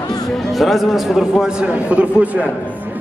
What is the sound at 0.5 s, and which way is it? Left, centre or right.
A man's voice, centre.